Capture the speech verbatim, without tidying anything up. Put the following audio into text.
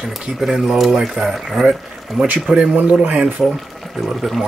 Gonna keep it in low like that, all right? And once you put in one little handful, maybe a little bit more.